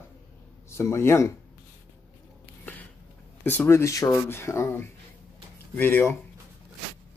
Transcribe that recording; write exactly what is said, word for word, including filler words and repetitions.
怎么样？ It's a really short um, video.